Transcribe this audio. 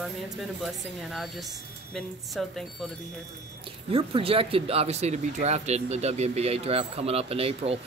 I mean, it's been a blessing, and I've just been so thankful to be here. You're projected, obviously, to be drafted in the WNBA draft coming up in April.